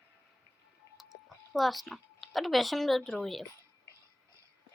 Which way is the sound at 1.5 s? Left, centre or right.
Centre.